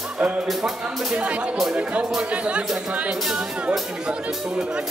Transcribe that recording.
Wir fangen an mit dem Cowboy. Der Cowboy ist natürlich ein charakteristisches Geräusch, nämlich seine Pistole.